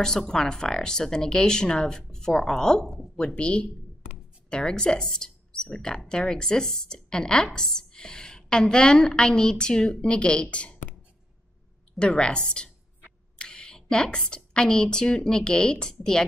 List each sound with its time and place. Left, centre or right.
0.0 s a woman's voice: centre
12.0 s a woman's voice: centre